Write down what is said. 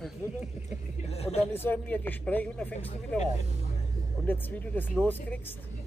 Und dann ist irgendwie ein Gespräch und dann fängst du wieder an. Und jetzt, wie du das loskriegst,